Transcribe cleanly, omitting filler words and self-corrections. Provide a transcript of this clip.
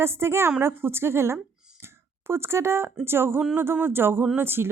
কাছ থেকে আমরা ফুচকা খেলাম। ফুচকাটা জঘন্যতম জঘন্য ছিল।